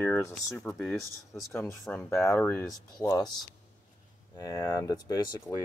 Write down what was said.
Here is a Superbeast. This comes from Batteries Plus, and it's basically